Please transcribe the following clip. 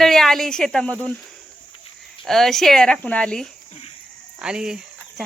मंडळी आली शेतामधून, शेळ्या राखून आली आणि.